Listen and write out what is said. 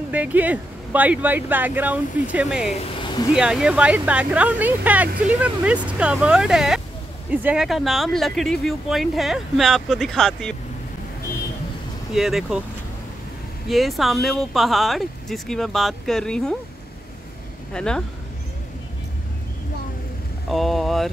देखिए white white background पीछे में। जी हाँ, ये वाइट बैकग्राउंड नहीं है, एक्चुअली में मिस्ट कवर्ड है। इस जगह का नाम लकड़ी व्यू पॉइंट है, मैं आपको दिखाती हूँ। ये देखो, ये सामने वो पहाड़ जिसकी मैं बात कर रही हूँ, है ना। और